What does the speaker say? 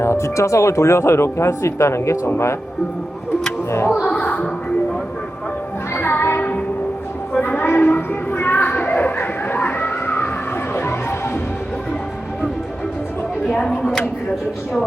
뒷좌석을 돌려서 이렇게 할 수 있다는 게 정말, 네. 대한민국이 그렇게 키워.